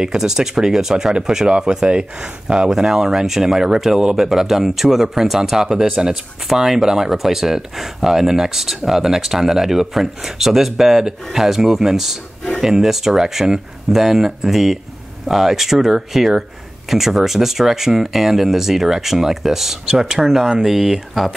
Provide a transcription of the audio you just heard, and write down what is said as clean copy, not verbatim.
Because it sticks pretty good, so I tried to push it off with an Allen wrench, and it might have ripped it a little bit, but I've done two other prints on top of this, and it's fine, but I might replace it in the next time that I do a print. So this bed has movements in this direction, then the extruder here can traverse this direction and in the Z direction like this. So I've turned on the